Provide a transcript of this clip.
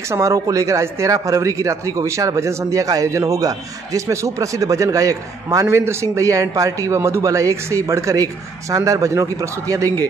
समारोह को लेकर आज 13 फरवरी की रात्रि को विशाल भजन संध्या का आयोजन होगा, जिसमें सुप्रसिद्ध भजन गायक मानवेंद्र सिंह दैया एंड पार्टी व मधुबाला एक से बढ़कर एक शानदार भजनों की प्रस्तुतियां देंगे।